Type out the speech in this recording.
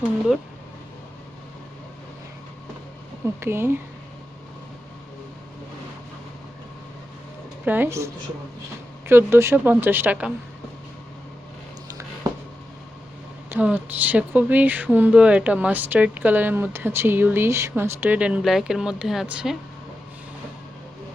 সুন্দর। ওকে, প্রাইস 1450 টাকা। এটা হচ্ছে খুবই সুন্দর, এটা মাস্টার্ড কালারের মধ্যে আছে, ইউলিশ মাস্টার্ড অ্যান্ড ব্ল্যাকের মধ্যে আছে।